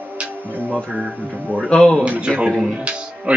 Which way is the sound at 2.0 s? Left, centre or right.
Right.